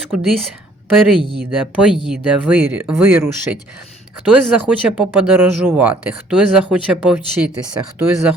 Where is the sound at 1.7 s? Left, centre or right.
Centre.